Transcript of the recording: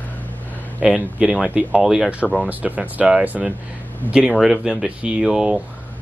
And getting like all the extra bonus defense dice, and then getting rid of them to heal.